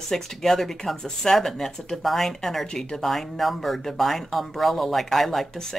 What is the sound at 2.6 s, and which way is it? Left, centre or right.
Speech, centre.